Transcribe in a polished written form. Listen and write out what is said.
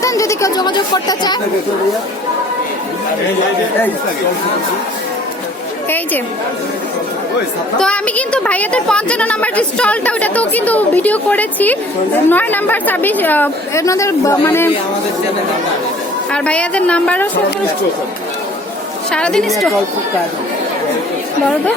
যদি কেউ যোগাযোগ করতে চায়। এই যে, তো আমি কিন্তু ভাইয়াদের 55 নাম্বার যে স্টলটা, ওটাতেও কিন্তু ভিডিও করেছি। 9 নাম্বার 26 এনাদের মানে, আর ভাইয়াদের নাম্বারও সারাদিন স্টল। বলো তো।